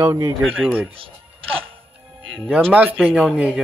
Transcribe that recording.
No need to do it. There must be no need.